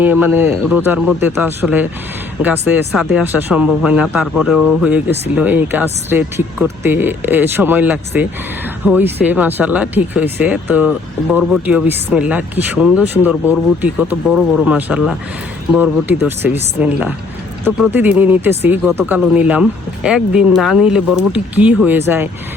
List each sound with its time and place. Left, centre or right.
0.0 s speech: centre